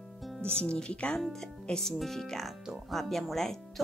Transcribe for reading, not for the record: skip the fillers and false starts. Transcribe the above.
Di significante e significato abbiamo letto.